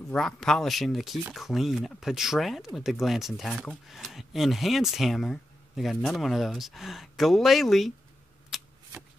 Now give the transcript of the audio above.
Rock polishing to keep clean. Patrat with the glance and tackle. Enhanced hammer. We got another one of those. Glalie.